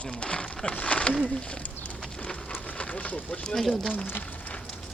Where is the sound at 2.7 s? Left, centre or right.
Left.